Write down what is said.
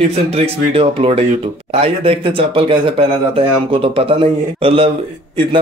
Tips and tricks video upload है YouTube. आइए देखते चप्पल कैसे पहना जाता है, हमको तो पता नहीं है, मतलब इतना।